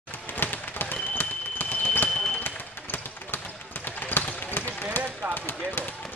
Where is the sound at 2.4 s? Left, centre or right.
Left.